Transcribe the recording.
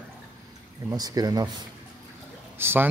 It must get enough sun.